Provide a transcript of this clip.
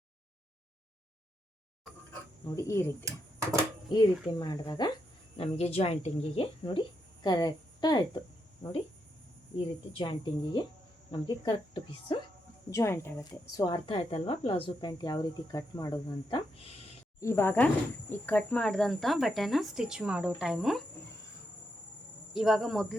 ನೋಡಿ, ಈ ರೀತಿ ಮಾಡಿದಾಗ ನಮಗೆ ಜಾಯಿಂಟಿಂಗಿಗೆ ನೋಡಿ ಕರೆಕ್ಟ್ ಆಯಿತು. ನೋಡಿ, ಈ ರೀತಿ ಜಾಯಿಂಟಿಂಗಿಗೆ ನಮಗೆ correct piece joint ಆಗುತ್ತೆ. ಸೊ ಅರ್ಥ ಆಯ್ತಲ್ವಾ ಪ್ಲಾಜೋ ಪ್ಯಾಂಟ್ ಯಾವ ರೀತಿ ಕಟ್ ಮಾಡೋದು ಅಂತ? ಇವಾಗ ಈ ಕಟ್ ಮಾಡಿದಂಥ ಬಟ್ಟೆನ ಸ್ಟಿಚ್ ಮಾಡೋ ಟೈಮು. ಇವಾಗ ಮೊದಲು.